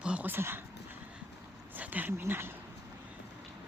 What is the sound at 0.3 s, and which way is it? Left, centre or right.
Speech, right.